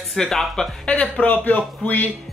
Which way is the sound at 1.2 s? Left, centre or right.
Left.